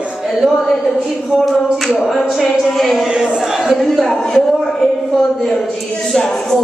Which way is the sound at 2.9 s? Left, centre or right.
Centre.